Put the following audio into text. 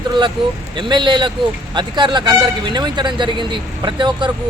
మంత్రులకు, ఎమ్మెల్యేలకు, అధికారులకు అందరికీ విన్నవించడం జరిగింది. ప్రతి ఒక్కరికి.